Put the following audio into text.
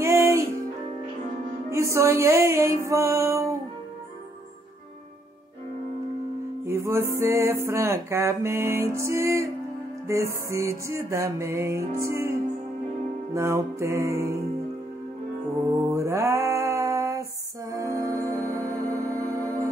E sonhei em vão. E você, francamente, decididamente, não tem coração.